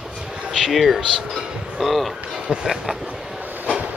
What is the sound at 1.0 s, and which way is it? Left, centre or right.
Speech, centre.